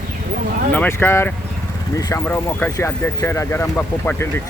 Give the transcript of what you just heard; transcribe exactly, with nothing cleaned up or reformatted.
नमस्कार, मी शामराव मोकाशी, अध्यक्ष, राजाराम बापू पाटील रिक्षा.